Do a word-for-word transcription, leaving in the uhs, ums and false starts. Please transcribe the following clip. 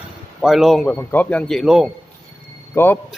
Quay luôn về phần cốp cho anh chị luôn. Cốp.